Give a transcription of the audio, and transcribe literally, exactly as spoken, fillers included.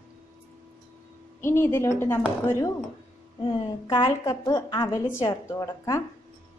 ഇനി ഇതിലോട്ട് നമുക്കൊരു കാൽ കപ്പ് അവൽ ചേർത്ത് കൊടുക്കാം.